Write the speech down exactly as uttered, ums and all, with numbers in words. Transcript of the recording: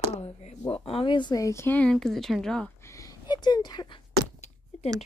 Paw over it. Well, obviously I can because it turned off. It didn't turn. It didn't.